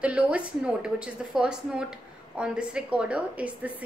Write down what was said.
The lowest note, which is the first note on this recorder, is the C.